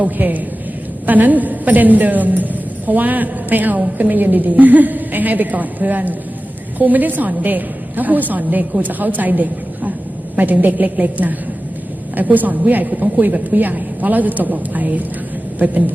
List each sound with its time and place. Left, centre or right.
0.0 s a woman's voice: right